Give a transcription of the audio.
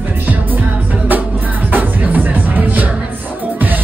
But it's showtimes, let alone times, my skill sets, insurance.